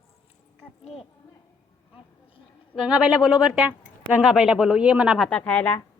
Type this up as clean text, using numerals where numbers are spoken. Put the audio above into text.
गंगाबाईला बोलव बरं, त्या गंगाबाईला बोलव, ये म्हणा भाता खायला.